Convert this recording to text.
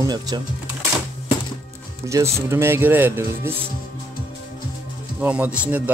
Yapacağım. Bu cihazı süblimeye göre ayarlıyoruz biz. Normalde içinde.